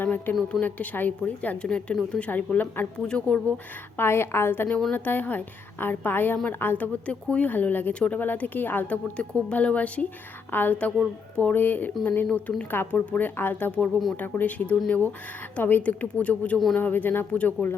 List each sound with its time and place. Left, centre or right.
0.0 s a sound: left
0.6 s a woman's voice: left
3.1 s a woman's voice: centre
3.9 s a woman's voice: left